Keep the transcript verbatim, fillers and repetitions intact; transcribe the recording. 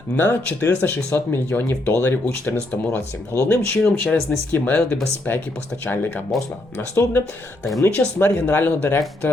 На чотириста-шістсот мільйонів доларів у дві тисячі чотирнадцятому році, головним чином через низькі методи безпеки постачальника послуг. Наступне: таємнича смерть генерального директора.